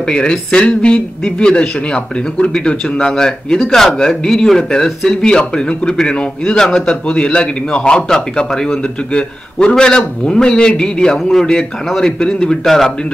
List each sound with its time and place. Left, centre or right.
0.0 s a man's voice: centre